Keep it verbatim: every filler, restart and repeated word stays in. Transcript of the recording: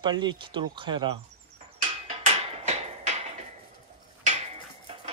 빨리 익히도록 하여라.